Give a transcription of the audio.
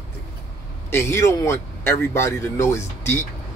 And he don't want everybody to know his deep.